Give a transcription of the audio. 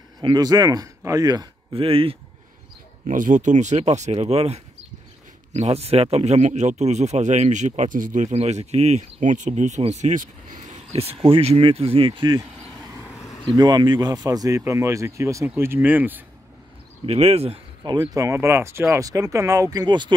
Ô, meu Zema, aí, ó, vê aí. Nós voltamos no seu, parceiro, agora. Nós já autorizou fazer a MG 402 para nós aqui, ponte sobre o Rio São Francisco. Esse corrigimentozinho aqui que meu amigo vai fazer aí para nós aqui, vai ser uma coisa de menos. Beleza? Falou então, um abraço, tchau. Se inscreve no canal quem gostou.